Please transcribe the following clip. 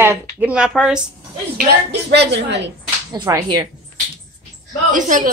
Give me my purse. It's regular honey. It's right here. This regular.